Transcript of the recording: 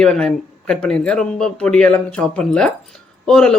வெங்காயம் கட் பண்ணியிருக்கேன். ரொம்ப பொடியெல்லாம் சாப் பண்ணல, ஓரளவு.